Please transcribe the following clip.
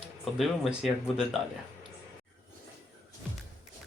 Подивимось, як буде далі.